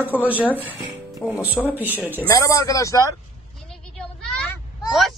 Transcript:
Olacak. Ondan sonra pişireceğiz. Merhaba arkadaşlar. Yeni videomuza hoş.